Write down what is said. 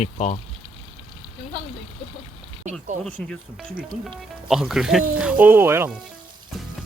그니까. 영상도 있고. 나도 신기했어. 집에 있던데? 아, 그래? 오, 에라 너.